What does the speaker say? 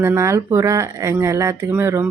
அந்த நாள் பூரா எங்கள் எல்லாத்துக்குமே ரொம்ப.